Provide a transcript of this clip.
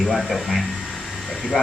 ว่าจบไหมแต่คิดว่า